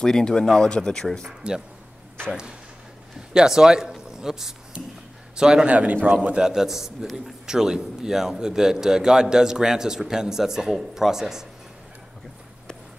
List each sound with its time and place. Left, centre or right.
0.0 s speech: centre
1.4 s a man's voice: centre
3.3 s a man's voice: centre
5.7 s a man's voice: right
6.3 s a man's voice: centre